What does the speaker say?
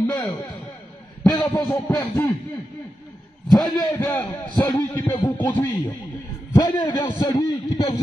Meurtre. Des enfants sont perdus. Venez vers celui qui peut vous conduire. Venez vers celui qui peut vous